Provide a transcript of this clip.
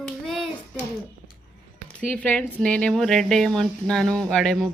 నువ్వే వేస్తారు. See friends, నేనేమో రెడ్ వేయమంటున్నాను, వాడేమో.